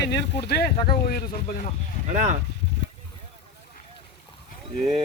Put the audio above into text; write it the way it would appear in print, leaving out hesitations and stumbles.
ನೀರು ಕುಡ್ದು ಸಾಕಾಗಿ ಹೋಗಿರು ಸ್ವಲ್ಪ ಜನ. ಅಣ್ಣ.